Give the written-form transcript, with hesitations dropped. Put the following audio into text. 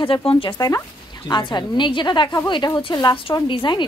1050, তাই না? আচ্ছা, নেক্সট যেটা দেখাবো এটা হচ্ছে last on design.